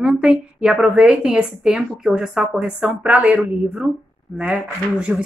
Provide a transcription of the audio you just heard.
E aproveitem esse tempo, que hoje é só correção, para ler o livro, né, do Gil.